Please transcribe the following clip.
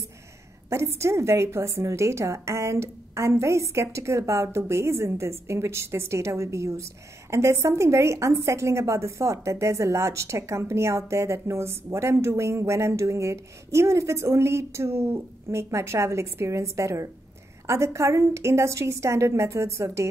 But it's still very personal data, and I'm very skeptical about the ways in which this data will be used. And there's something very unsettling about the thought that there's a large tech company out there that knows what I'm doing, when I'm doing it, even if it's only to make my travel experience better. Are the current industry standard methods of data